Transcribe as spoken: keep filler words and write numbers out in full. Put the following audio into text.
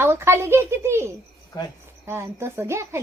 अहो, खाली घे किती. काय? हा, आणि तसं घ्या खाली.